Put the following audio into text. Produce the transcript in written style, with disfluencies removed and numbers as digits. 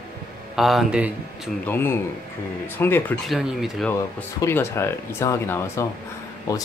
아, 근데 좀 너무 그 성대에 불필요한 힘이 들어가고 소리가 잘 이상하게 나와서 어제.